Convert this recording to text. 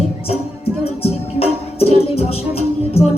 দেখছি তোর ঝিকমিক জলে মশারির।